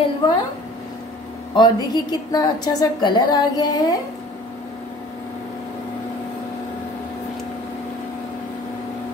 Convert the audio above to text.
हलवा। और देखिए कितना अच्छा सा कलर आ गया है।